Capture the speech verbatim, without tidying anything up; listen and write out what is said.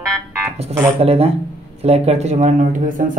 इसको सेलेक्ट कर लेते हैं। सेलेक्ट करते जो हमारा नोटिफिकेशन।